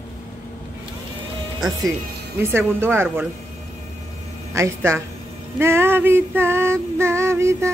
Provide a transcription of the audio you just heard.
Así, mi segundo árbol. Ahí está. Navidad, Navidad.